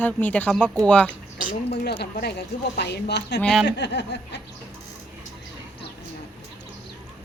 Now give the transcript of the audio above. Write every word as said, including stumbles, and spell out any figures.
ถ้ามีแต่คำว่ากลัว ก็ลงเบิ่งแล้วกันบ่ได้ก็คือบ่ไปแม่นบ่ แม่น